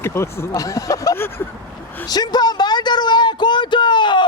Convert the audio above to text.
심판 말대로 해, 골드!